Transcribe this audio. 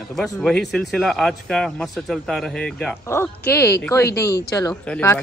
तो बस वही सिलसिला आज का मस्त चलता रहेगा। ओके, कोई नहीं, चलो। चलिए।